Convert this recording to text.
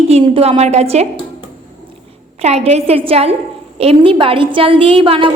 কিন্তু আমার কাছে ফ্রাইড রাইসের চাল, এমনি বাড়ির চাল দিয়েই বানাবো।